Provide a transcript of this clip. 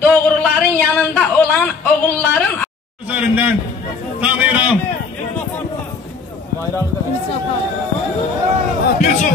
Doğruların yanında olan oğulların üzerinden tanıyıram. Bir çox.